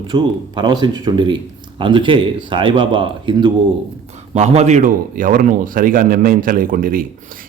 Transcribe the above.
పరవశించుచుండిరి. అందుచే సాయిబాబా హిందువో మహమ్మదీయుడో ఎవరునూ సరిగా నిర్ణయించలేకుండిరి.